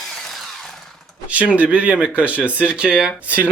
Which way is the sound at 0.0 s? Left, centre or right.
Centre.